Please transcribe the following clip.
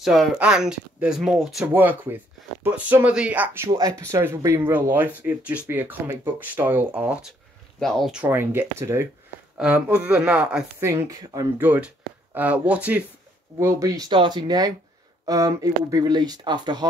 So, and there's more to work with. But some of the actual episodes will be in real life. It'll just be a comic book style art that I'll try and get to do. Other than that, I think I'm good. What If will be starting now. It will be released after